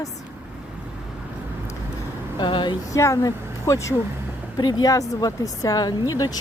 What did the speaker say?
Я не хочу прив'язуватися ні до